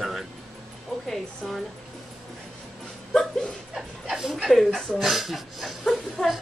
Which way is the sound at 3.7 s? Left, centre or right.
Centre.